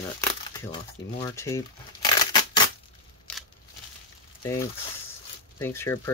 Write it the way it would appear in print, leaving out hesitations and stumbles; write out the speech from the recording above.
Peel off the more tape. Thanks. Thanks for your